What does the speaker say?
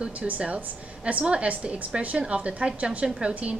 2 cells, as well as the expression of the tight junction protein.